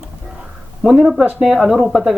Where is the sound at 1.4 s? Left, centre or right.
Centre.